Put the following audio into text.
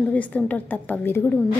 అనుభవిస్తుంటారు తప్ప విరుగుడు ఉంది.